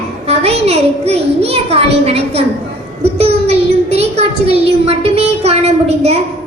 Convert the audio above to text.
அவையினருக்கு இனிய காலை வணக்கம். புத்தகங்களிலும் திரைக்காட்சிகளிலும் மட்டுமே காண முடிந்த